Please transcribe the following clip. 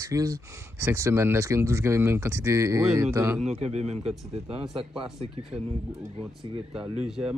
Eskiz, 5 semèn, èske nou toujou kenbe menm kantite tan? Wi, nou kenbe menm kantite tan. Sa k pase ki fè nou gon ti reta lejèman.